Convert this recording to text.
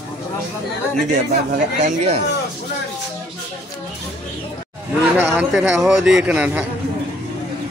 ᱩᱱᱤ ᱫᱚ ᱵᱟᱭ ᱵᱷᱟᱜᱟᱜ ᱠᱟᱱ ᱜᱮᱭᱟ᱾ ᱱᱩᱭ ᱱᱟᱦᱟᱜ ᱦᱟᱱᱛᱮ ᱱᱟᱦᱟᱜ ᱦᱚᱦᱚ ᱤᱫᱤᱭᱮ ᱠᱟᱱᱟ ᱱᱟᱦᱟᱜ᱾